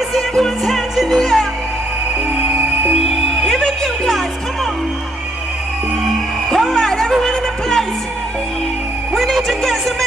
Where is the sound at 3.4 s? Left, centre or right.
Centre.